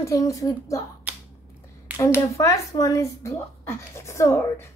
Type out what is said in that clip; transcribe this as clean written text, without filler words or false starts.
Things with block. And the first one is sword.